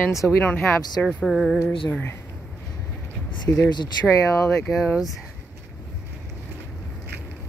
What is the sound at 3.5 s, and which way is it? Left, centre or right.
Speech, left.